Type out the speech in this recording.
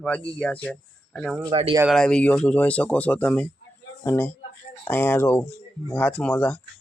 વાગી ગયા છે અને હું ગાડી આગળ આવી ગયો છું, જોઈ શકો છો તમે. અને અહીંયા જો હાથ મોજા.